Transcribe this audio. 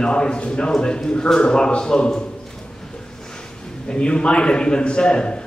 The audience to know that you heard a lot of slogans. And you might have even said,